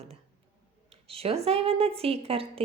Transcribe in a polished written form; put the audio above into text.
Що зайве на цій картині?